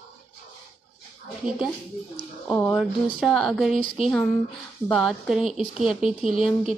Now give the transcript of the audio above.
ठीक है। और दूसरा अगर इसकी हम बात करें इसकी एपिथेलियम की।